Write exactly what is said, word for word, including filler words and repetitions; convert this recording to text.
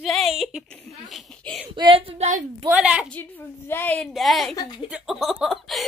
Zane. We have some nice butt action from Zane next door.